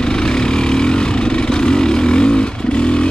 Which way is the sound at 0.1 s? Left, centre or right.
Centre.